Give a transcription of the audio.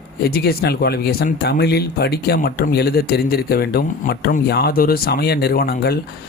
Educational qualification தமிழில் படிக்க மற்றும் எழுத தெரிந்திருக்க வேண்டும் மற்றும் யாதொரு சமய நிறுவனங்கள்.